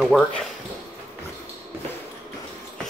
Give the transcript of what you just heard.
Work.